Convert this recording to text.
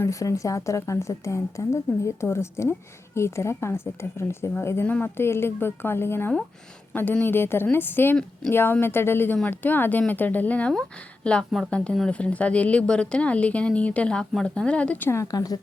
ನೋಡಿ ಫ್ರೆಂಡ್ಸ್, ಯಾವ ಥರ ಕಾಣಿಸುತ್ತೆ ಅಂತಂದು ನಿಮಗೆ ತೋರಿಸ್ತೀನಿ. ಈ ಥರ ಕಾಣಿಸುತ್ತೆ ಫ್ರೆಂಡ್ಸ್. ಇವಾಗ ಇದನ್ನು ಮತ್ತೆ ಎಲ್ಲಿಗೆ ಬೇಕೋ ಅಲ್ಲಿಗೆ ನಾವು ಅದನ್ನು ಇದೇ ಥರನೇ ಸೇಮ್ ಯಾವ ಮೆಥಡಲ್ಲಿ ಇದು ಮಾಡ್ತೀವೋ ಅದೇ ಮೆಥಡಲ್ಲೇ ನಾವು ಲಾಕ್ ಮಾಡ್ಕೊತೀವಿ. ನೋಡಿ ಫ್ರೆಂಡ್ಸ್, ಅದು ಎಲ್ಲಿಗೆ ಬರುತ್ತೆ ಅಲ್ಲಿಗೆ ನೀಟಾಗಿ ಲಾಕ್ ಮಾಡ್ಕೊಂಡ್ರೆ ಅದು ಚೆನ್ನಾಗಿ ಕಾಣಿಸುತ್ತೆ.